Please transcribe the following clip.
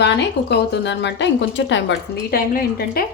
బాగానే కుక్ అవుతుంది అనమాట. ఇంకొంచెం టైం పడుతుంది. ఈ టైంలో ఏంటంటే